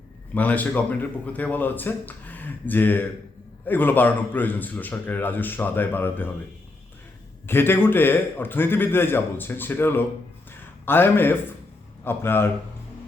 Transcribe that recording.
বাংলাদেশের গভর্নমেন্টের পক্ষ থেকে বলা হচ্ছে যে এগুলো বাড়ানো প্রয়োজন ছিল, সরকারের রাজস্ব আদায় বাড়াতে হবে। ঘেটে ঘুটে অর্থনীতিবিদরাই যা বলছেন সেটা হলো, আইএমএফ আপনার